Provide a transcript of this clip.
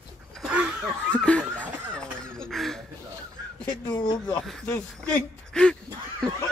Du sagst, das stinkt.